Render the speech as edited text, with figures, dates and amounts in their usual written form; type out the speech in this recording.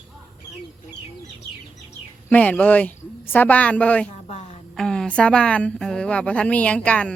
แม่นบ่เฮ้ยสาบานบ่เฮ้ย สาบาน สาบานเออว่าบ่ทันมีหยังกัน